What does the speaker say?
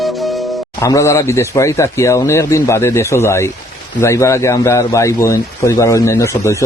আমরা যারা বিদেশ বাড়ি থাকিয়া অনেক দিন বাদে দেশো যাই, যাইবার আগে আমরার ভাই বইন, পরিবারর অন্যান্য সদস্য।